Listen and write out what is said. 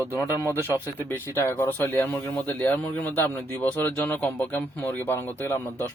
দুটোটার মধ্যে সবচেয়ে বেশি টাকা খরচ হয় লেয়ার মুরগির মধ্যে। লেয়ার মুরগির মধ্যে আপনি 2 বছরের জন্য কমপক্ষে মুরগি পালন করতে গেলে আপনার 10